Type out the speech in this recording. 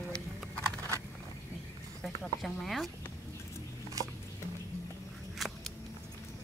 នេះបេះក្របចឹងមក។